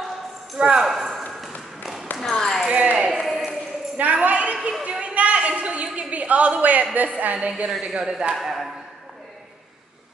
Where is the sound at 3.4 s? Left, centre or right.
Centre.